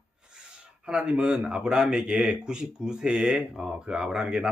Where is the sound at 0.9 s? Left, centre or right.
Centre.